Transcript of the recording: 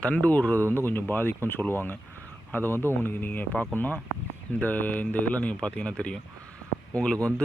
தண்டு விடுறது வந்து கொஞ்சம் பாதிக்கும்னு சொல்லுவாங்க. அதை வந்து உங்களுக்கு நீங்கள் பார்க்கணுன்னா இந்த இதில் நீங்கள் பார்த்தீங்கன்னா தெரியும் உங்களுக்கு. வந்து.